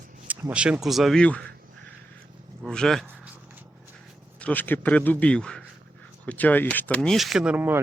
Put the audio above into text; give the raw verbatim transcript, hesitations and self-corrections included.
Машинку завів, бо вже трошки придубів. Хоча і штанішки нормальні.